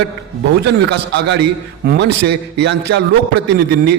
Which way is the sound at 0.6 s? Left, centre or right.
Right.